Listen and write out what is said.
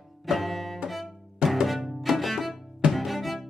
(no speech)